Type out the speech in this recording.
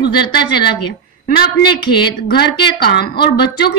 गुजरता चला गया। मैं अपने खेत, घर के काम और बच्चों की।